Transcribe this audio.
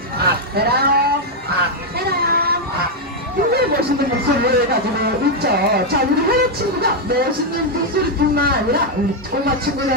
헤라, 헤라. 굉장히 멋있는 목소리를 가지고 있죠. 자, 우리 헤라 친구가 멋있는 목소리뿐만 아니라 우리 꼬마 친구들.